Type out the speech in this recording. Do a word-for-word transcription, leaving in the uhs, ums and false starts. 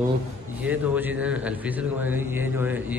तो ये दो चीज़ें एल्फी से लगवाई गई। ये जो है।